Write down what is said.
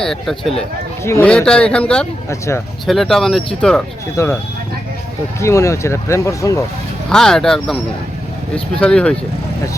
একটা ছেলে। কি মনে হচ্ছে? মেয়েটা এখানকার। আচ্ছা। ছেলেটা মানে চিতরার। চিতড়ার। তো কি মনে হচ্ছে, এটা প্রেম প্রসঙ্গ? হ্যাঁ, এটা একদম স্পেশালি হয়েছে। আচ্ছা।